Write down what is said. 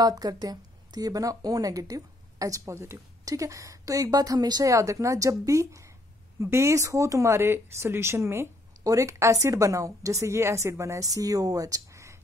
बात करते हैं तो ये बना O negative H positive, ठीक है। तो एक बात हमेशा याद रखना, जब भी बेस हो तुम्हारे सोल्यूशन में और एक एसिड बनाओ, जैसे ये एसिड बना है COOH,